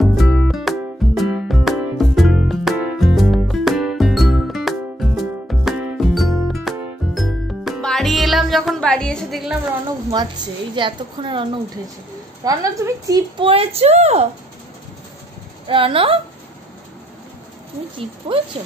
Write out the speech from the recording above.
বাড়ি এলাম যখন, বাড়ি এসে দেখলাম রণ ঘুমাচ্ছে। এই যে এতক্ষণে রণ উঠেছে। রণ, তুমি চিপ পড়েছো? রণ, তুমি চিপ পড়েছো?